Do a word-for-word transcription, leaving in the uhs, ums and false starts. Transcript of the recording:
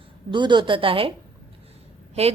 दूध ओतत आहे. हे.